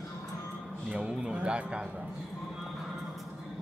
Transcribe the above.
Ne ho uno già a casa.